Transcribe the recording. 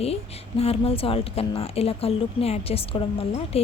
Normal salt కన్నా ఇలా కల్లుప్పుని add చేసుకోవడం వల్ల.